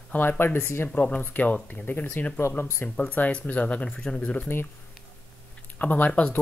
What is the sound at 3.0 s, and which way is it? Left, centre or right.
Speech, left.